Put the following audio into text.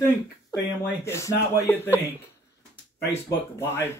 Think, family. It's not what you think. Facebook Live.